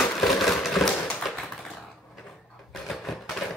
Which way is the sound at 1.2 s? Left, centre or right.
Centre.